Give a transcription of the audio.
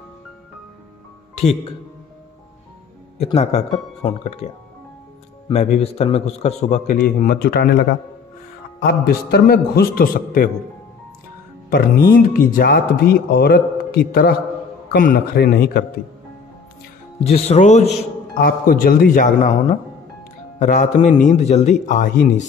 ठीक। इतना कहकर फोन कट गया। मैं भी बिस्तर में घुसकर सुबह के लिए हिम्मत जुटाने लगा। आप बिस्तर में घुस तो सकते हो, पर नींद की जात भी औरत की तरह कम नखरे नहीं करती। जिस रोज आपको जल्दी जागना हो ना, रात में नींद जल्दी आ ही नहीं।